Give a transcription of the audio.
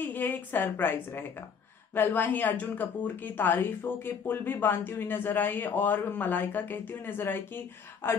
ये एक सरप्राइज रहेगा। वेल, वहीं अर्जुन कपूर की तारीफों के पुल भी बांधती हुई नजर आई और मलाइका कहती हुई नजर आई कि।